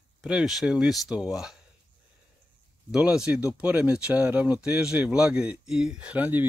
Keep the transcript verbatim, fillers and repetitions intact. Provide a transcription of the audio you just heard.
Previše listova. Dolazi do poremećaja ravnoteže vlage i hranljivih.